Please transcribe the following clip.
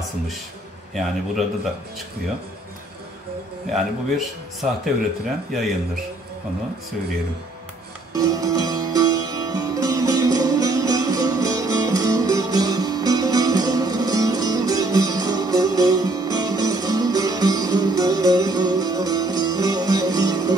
Basılmış. Yani burada da çıkıyor. Yani bu bir sahte üretilen yayındır. Onu söyleyelim.